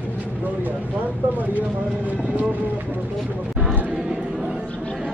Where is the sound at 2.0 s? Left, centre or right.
Right.